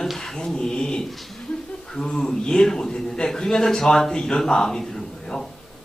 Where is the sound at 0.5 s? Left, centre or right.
Centre.